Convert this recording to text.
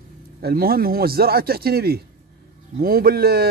المهم هو الزرعه تعتني به، مو.